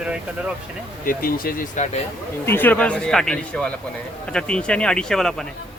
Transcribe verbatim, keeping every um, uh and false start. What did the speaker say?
Colour option आहे. ते तीनशेची start आहे. तीनशे रुपयापासून starting. अडीचशेवाला पण आहे. अच्छा, तीनशे आणि अडीचशेवाला पण आहे.